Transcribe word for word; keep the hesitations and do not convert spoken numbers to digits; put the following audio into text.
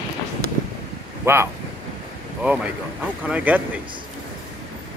Wow. Oh my God. How can I get this?